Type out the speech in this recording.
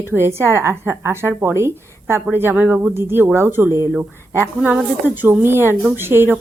হয়েছে। আর আসার পরেই তারপরে জামাইবাবু দিদি ওরাও চলে এলো। এখন আমাদের তো জমি একদম সেই রকম।